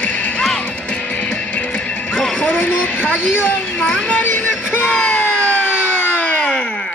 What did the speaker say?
心の鍵を守り抜く。